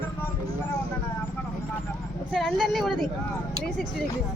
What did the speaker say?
ఒకసారి అందరినీ కూడా 360 డిగ్రీస్.